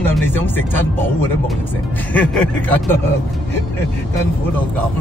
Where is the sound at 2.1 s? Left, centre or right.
Centre.